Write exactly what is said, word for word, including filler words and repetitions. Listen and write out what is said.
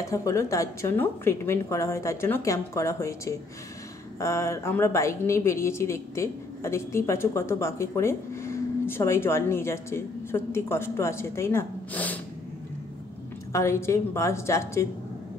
ব্যথা করলো, তার জন্য ট্রিটমেন্ট করা হয়, তার জন্য ক্যাম্প করা হয়েছে। আর আমরা বাইক নিয়ে বেরিয়েছি দেখতে, আর দেখতেই পাচ্ছ কত বাঁকে করে সবাই জল নিয়ে যাচ্ছে। সত্যি কষ্ট আছে, তাই না? আর এই যে বাস যাচ্ছে।